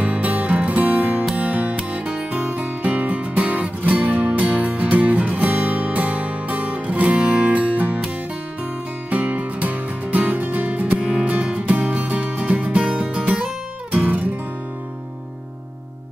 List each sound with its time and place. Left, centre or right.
0.0 s music: right
9.1 s music: right